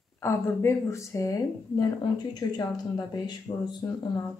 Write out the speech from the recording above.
A vur B vur C, yəni 12 kök altında 5 vurulsun 16.